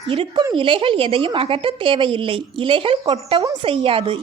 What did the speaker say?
இருக்கும் இலைகள் எதையும் அகற்ற தேவையில்லை. இலைகள் கொட்டவும் செய்யாது.